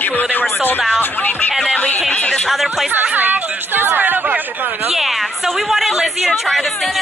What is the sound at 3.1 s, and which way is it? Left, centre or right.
Speech, right.